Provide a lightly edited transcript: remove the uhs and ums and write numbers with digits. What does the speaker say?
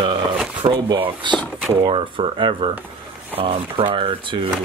Probox for forever, prior to